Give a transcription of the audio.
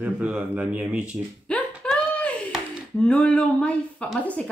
Sempre dai miei amici. Non l'ho mai fatto. Ma te sei